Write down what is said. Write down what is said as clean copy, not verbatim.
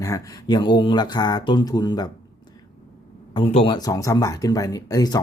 นะฮะอย่างองค์ราคาต้นทุนแบบ เอาตรงๆอ่ะ2-3 บาทขึ้นไปนี่เอ้ย